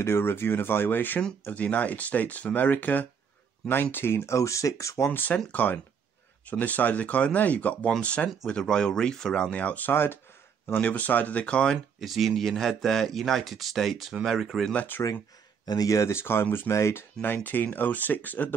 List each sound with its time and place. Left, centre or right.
0.0 s speech: left
4.4 s speech: left
5.1 s speech: left; by 11.8 s centre
12.0 s speech: centre
14.7 s speech: left
15.6 s speech: left
16.1 s speech: left
17.2 s speech: left